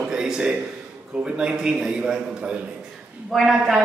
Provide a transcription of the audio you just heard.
Que dice COVID-19 y ahí van a encontrar el link. Bueno, alcalde.